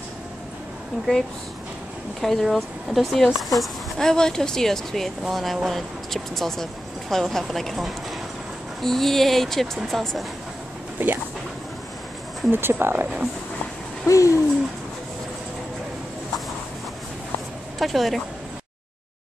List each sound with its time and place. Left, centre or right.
2.2 s speech: centre
11.0 s speech: right
12.4 s speech: right
14.0 s a sound: left
17.7 s a woman's voice: centre